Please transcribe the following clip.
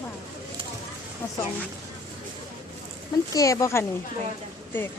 เอาสอง มันแก่บ่คะนี่ บ่จ้ะ เตะ